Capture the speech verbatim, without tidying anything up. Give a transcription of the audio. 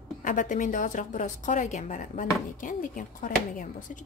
Albatta menda ozroq biroz qoraygan banan ekan, lekin qoraymagan bo'lsa juda.